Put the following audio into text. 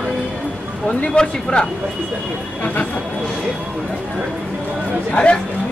Only for Shipra. अरे.